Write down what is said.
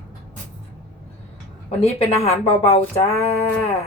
วันนี้เป็นอาหารเบาๆจ้า